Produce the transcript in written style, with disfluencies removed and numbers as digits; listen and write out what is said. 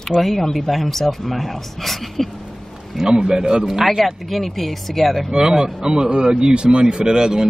Well, he going to be by himself in my house. I'm going to buy the other one. I got the guinea pigs together. Well, I'm going to give you some money for that other one.